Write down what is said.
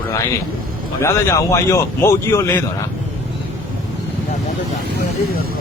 တိုင်းနေမြားစကြဟိုဟာကြီးရောမုတ်ကြီးရောလဲသွားတာ။ မြားစကြာလေးတွေ။